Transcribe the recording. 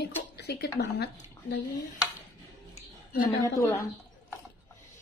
Ini kok sedikit banget dagingnya. Namanya tulang.